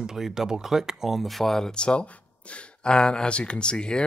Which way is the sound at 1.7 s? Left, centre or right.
Left.